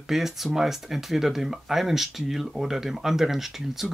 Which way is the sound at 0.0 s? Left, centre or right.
Centre.